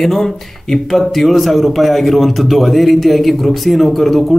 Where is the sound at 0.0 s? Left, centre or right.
Centre.